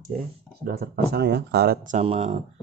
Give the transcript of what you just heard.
Oke, sudah terpasang ya karet sama.